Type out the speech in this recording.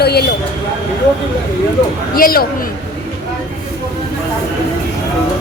Yellow yellow.